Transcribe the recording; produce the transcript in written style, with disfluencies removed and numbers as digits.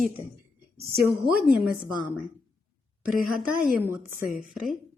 Діти, сьогодні ми з вами пригадаємо цифри.